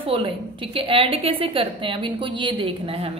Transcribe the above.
Following, ठीक है, add कैसे करते हैं अब इनको ये देखना है हमें।